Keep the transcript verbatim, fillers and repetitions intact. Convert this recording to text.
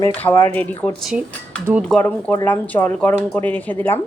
খাবার রেডি করছি, দুধ গরম করলাম, জল গরম করে রেখে দিলাম।